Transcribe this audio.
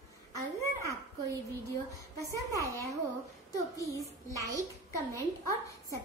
अगर आपको ये वीडियो पसंद आया हो तो please like, comment और।